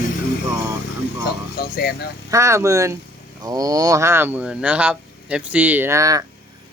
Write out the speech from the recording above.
200,000นะ 50,000โอ้50,000นะครับ FC นะฮะ